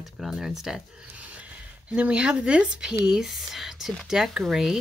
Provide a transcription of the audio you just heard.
To put on there instead. And then we have this piece to decorate.